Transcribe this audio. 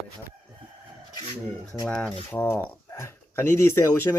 ครับ นี่ข้างล่างท่อนะคันนี้ดีเซลใช่ไหม